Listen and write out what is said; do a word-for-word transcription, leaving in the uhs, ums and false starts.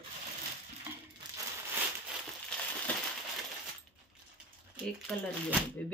एक कलर यो है बेबे।